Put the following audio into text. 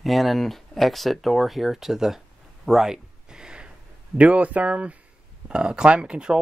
And an exit door here to the right. Duotherm climate control